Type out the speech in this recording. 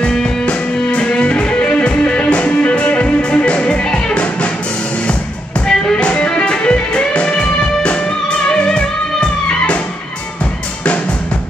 (no speech)